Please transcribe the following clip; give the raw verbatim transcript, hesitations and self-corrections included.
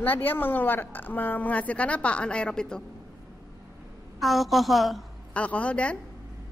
Dia mengeluar, menghasilkan apa anaerob itu? Alkohol. Alkohol dan?